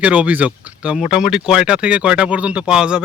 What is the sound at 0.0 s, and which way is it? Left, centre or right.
Speech, centre.